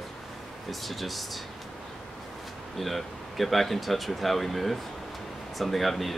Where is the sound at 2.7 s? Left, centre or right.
Centre.